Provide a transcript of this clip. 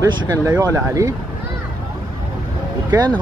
بش كان لا يعلى عليه، وكان.